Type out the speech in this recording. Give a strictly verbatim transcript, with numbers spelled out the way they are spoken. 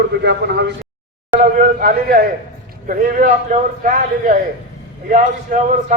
करतो की आपण हा विषय वेळ आलेली आहे, तर ही वेळ आपल्यावर का आलेली आहे या विषयावर.